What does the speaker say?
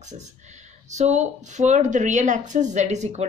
Axis. So for the real axis, z is equal